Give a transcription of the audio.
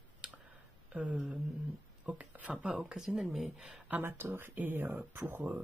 Enfin pas occasionnel, mais amateur et pour